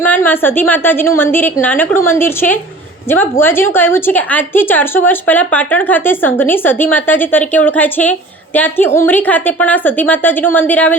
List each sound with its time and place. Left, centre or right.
0.0 s a woman's voice: centre